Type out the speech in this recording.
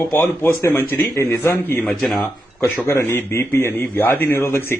పాలు పోస్తే మంచిది. నిజానికి ఈ మధ్యన ఒక షుగర్ అని, బీపీ అని, వ్యాధి నిరోధక శక్తి.